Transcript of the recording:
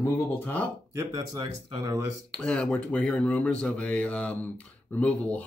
Removable top. Yep, that's next on our list. Yeah, we're hearing rumors of a removable